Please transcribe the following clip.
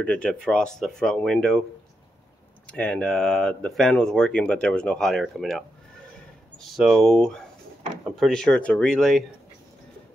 To defrost the front window, and the fan was working, but there was no hot air coming out. So I'm pretty sure it's a relay.